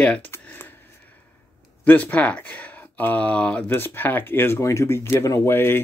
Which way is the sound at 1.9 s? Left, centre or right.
Left.